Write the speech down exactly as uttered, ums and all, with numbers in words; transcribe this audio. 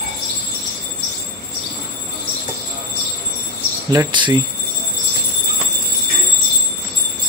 Let's see.